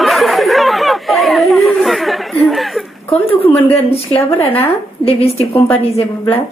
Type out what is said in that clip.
खम दुखु मोनगोन सिख्लाफोरा ना लिपस्टिक कम्पानि जोबोब्ला।